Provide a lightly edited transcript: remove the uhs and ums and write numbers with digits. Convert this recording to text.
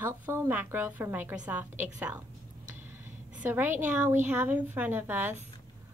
Helpful macro for Microsoft Excel. So right now we have in front of us